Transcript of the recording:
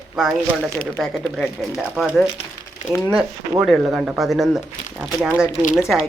വാങ്ങിക്കൊണ്ടുവച്ചൊരു packet bread ഉണ്ട്. അപ്പോൾ അത് ഇന്ന് കൂടെയുള്ളൂ കണ്ടോ, 11. അപ്പോൾ ഞാൻ കരുതി ഇന്ന് ചായ.